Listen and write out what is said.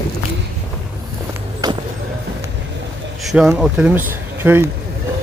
Şu an otelimiz köy.